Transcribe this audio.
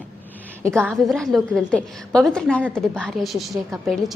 ఇక ఆ వివరాల్లోకి వెళ్తే పవిత్రనాథ్ అతడి భార్య శశిరేఖ పెళ్లి.